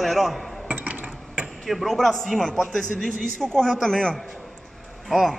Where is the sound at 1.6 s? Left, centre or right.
Centre.